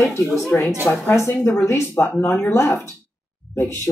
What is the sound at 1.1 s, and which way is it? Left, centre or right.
Speech, left.